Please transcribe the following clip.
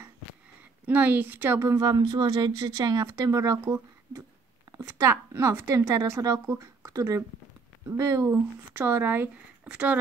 No i chciałbym wam złożyć życzenia w tym roku, w tym teraz roku, który był wczoraj.